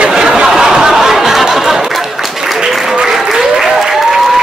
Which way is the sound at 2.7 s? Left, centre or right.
Centre.